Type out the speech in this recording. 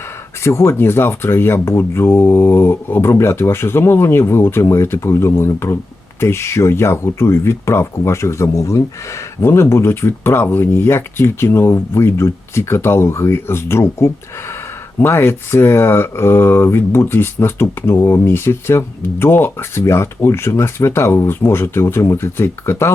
Сьогодні, завтра я буду обробляти ваше замовлення, ви отримаєте повідомлення про те, що я готую відправку ваших замовлень. Вони будуть відправлені, як тільки вийдуть ці каталоги з друку. Має це відбутись наступного місяця до свят. Отже, на свята ви зможете отримати цей каталог.